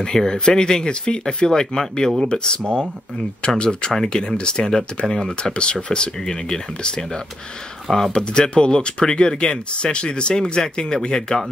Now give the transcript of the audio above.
Here, if anything, his feet, I feel like, might be a little bit small in terms of trying to get him to stand up, depending on the type of surface that you're going to get him to stand up. But the Deadpool looks pretty good. Again, essentially the same exact thing that we had gotten.